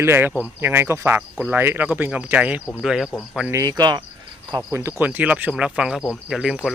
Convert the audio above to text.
รื่อยๆครับผมยังไงก็ฝากกดไลค์แล้วก็เป็นกำลังใจให้ผมด้วยครับผมวันนี้ก็ขอบคุณทุกคนที่รับชมรับฟังครับผมอย่าลืมกด